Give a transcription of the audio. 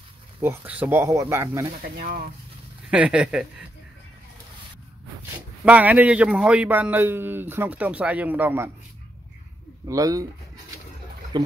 ពោះសបកហូបអត់បានមែនទេ កញ្ញ បាទថ្ងៃនេះយើងចំហុយបាននៅក្នុងខ្ទមស្រែយើងម្ដងបាទឥឡូវ។